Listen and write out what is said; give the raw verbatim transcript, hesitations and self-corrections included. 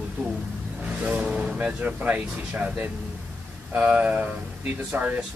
two. So, medyo pricey siya. Then, uh, dito sa R S.